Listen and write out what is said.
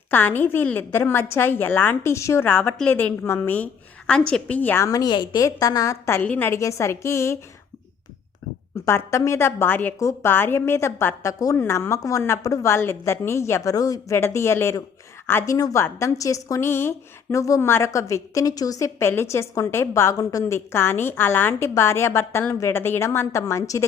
కానీ వీళ్ళిద్దరి మధ్య ఎలాంటి ఇష్యూ రావట్లేదేంటి మమ్మీ అని చెప్పి యామిని అయితే తన తల్లిని అడిగేసరికి, భర్త మీద భార్యకు, భార్య మీద భర్తకు నమ్మకం ఉన్నప్పుడు వాళ్ళిద్దరినీ ఎవరూ విడదీయలేరు. అది నువ్వు అర్థం చేసుకుని నువ్వు మరొక వ్యక్తిని చూసి పెళ్లి చేసుకుంటే బాగుంటుంది. కానీ అలాంటి భార్యాభర్తలను విడదీయడం అంత మంచిది.